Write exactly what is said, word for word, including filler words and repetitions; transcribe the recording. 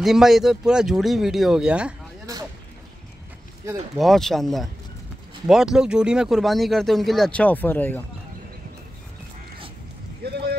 नदीम भाई, ये तो पूरा जोड़ी वीडियो हो गया है। हाँ, ये देखो, ये देखो, बहुत शानदार। बहुत लोग जोड़ी में कुर्बानी करते हैं, उनके लिए अच्छा ऑफर रहेगा। ये देखो।